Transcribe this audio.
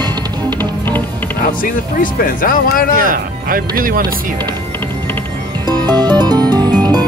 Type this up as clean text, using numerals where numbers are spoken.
I've seen the free spins. Oh, why not? Yeah, I really want to see that.